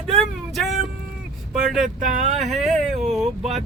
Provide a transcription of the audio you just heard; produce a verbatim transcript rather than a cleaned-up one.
रिमझिम पड़ता है ओ.